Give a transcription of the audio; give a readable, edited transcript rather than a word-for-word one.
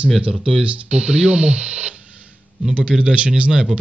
Метр. То есть по приему, ну, по передаче не знаю, по